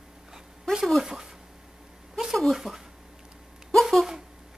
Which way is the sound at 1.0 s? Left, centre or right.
Centre.